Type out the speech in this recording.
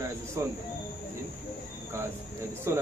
The sun, see? Because the sun.